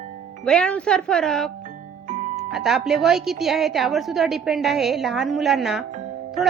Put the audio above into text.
वयानुसार फरक. आता आपले वय किती आहे त्यावर सुद्धा डिपेंड आहे. लहान मुलांना थोडं.